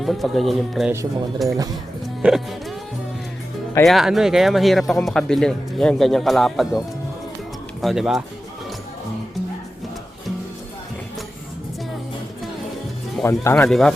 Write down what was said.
Pag ganyan yung presyo, mga dre. Kaya ano eh, kaya mahirap ako makabili. Yan, ganyan kalapad oh. Oh, di ba? Mukhang tanga, di ba?